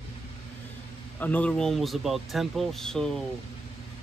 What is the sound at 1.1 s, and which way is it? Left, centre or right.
Speech, centre.